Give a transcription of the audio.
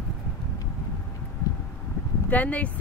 Then they